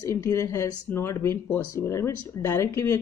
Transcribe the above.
Interior has not been possible. And it's directly we